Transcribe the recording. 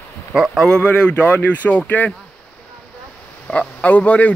How about you, Don? You soaking? How about you,